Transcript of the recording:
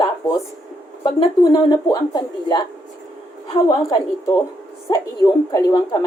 Tapos, pag natunaw na po ang kandila, hawakan ito sa iyong kaliwang kamay.